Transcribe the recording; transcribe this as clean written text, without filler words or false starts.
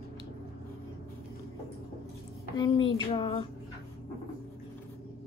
Then we draw.